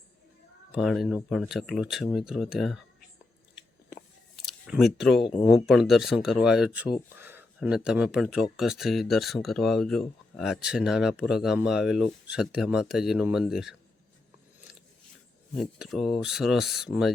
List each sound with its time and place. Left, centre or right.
0.7 s speech: centre
4.4 s a sound: centre
5.5 s speech: centre
15.5 s speech: centre